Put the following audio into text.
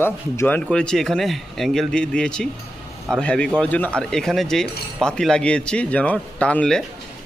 Joint করেছি, এখানে angle দিয়ে দিয়েছি আর হেভি করার জন্য। আর এখানে যে পাতি লাগিয়েছি যেন টানলে।